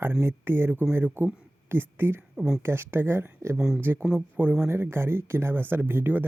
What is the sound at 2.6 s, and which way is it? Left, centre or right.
Speech, right.